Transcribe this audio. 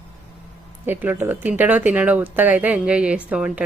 ఎట్లుంటుందో, తింటాడో తినడో ఉత్తగా అయితే ఎంజాయ్ చేస్తూ ఉంటాడు.